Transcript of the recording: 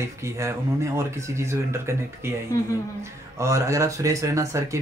की है, उन्होंने और किसी चीज़ को इंटरकनेक्ट किया ही नहीं है। और अगर आप सुरेश रैना सर के।